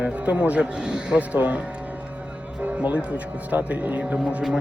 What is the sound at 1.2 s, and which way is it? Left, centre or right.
Speech, right.